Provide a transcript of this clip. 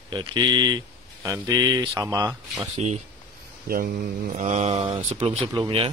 Jadi nanti sama masih yang sebelum-sebelumnya.